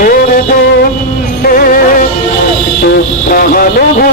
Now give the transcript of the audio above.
জন্যে। সহানুভূতি।